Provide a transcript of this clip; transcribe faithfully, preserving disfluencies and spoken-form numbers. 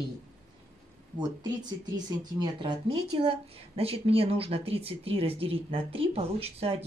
Вот, тридцать три сантиметра отметила. Значит, мне нужно тридцать три разделить на три, получится